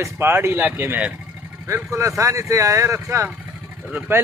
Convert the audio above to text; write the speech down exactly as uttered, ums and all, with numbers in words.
इस पहाड़ी इलाके में। बिल्कुल आसानी से आया रिक्शा। पहले।